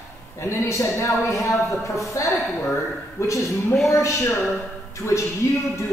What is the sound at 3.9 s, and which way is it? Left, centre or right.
Speech, left.